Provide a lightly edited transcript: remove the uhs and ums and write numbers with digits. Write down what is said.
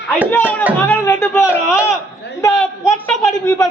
ஐயாவோட மகன் ரெண்டு பேரும் இந்த பொட்டை படிப்பு.